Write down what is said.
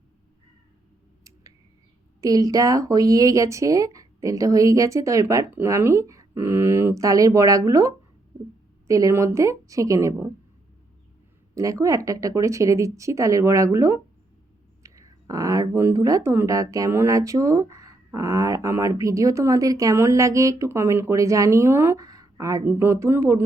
তেলটা হয়ে গেছে। তো এবার আমি তালের বড়াগুলো তেলের মধ্যে ছেঁকে নেব। দেখো একটা একটা করে ছেড়ে দিচ্ছি তালের বড়াগুলো। আর বন্ধুরা, তোমরা কেমন আছো আর আমার ভিডিও তোমাদের কেমন লাগে একটু কমেন্ট করে জানিও। আর নতুন।